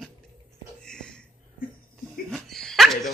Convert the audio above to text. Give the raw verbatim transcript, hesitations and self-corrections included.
Wait,